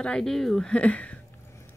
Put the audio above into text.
I do.